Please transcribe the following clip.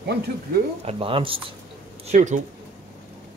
1, 2 blue. Advanced. CO2.